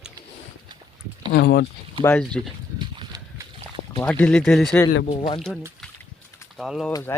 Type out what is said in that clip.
આમાં બાજરી વાઢી લીધેલી છે એટલે બહુ વાંધો નહીં. તો હાલો હવે.